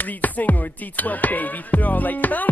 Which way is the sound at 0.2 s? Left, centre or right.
Left.